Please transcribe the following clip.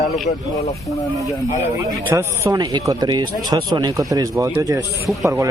631, 631 ભાવ થયો છે. સુપર.